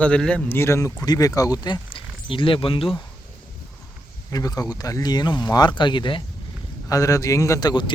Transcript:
ಜಾಗದಲ್ಲೇ ನೀರನ್ನು ಕುಡಿಬೇಕಾಗುತ್ತೆ, ಇಲ್ಲೇ ಬಂದು ಇರಬೇಕಾಗುತ್ತೆ. ಅಲ್ಲಿ ಏನೋ ಮಾರ್ಕ್ ಆಗಿದೆ, ಆದರೆ ಅದು ಹೆಂಗಂತ ಗೊತ್ತಿಲ್ಲ.